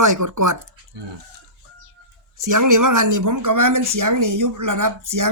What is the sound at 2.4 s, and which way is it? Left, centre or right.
Speech, right.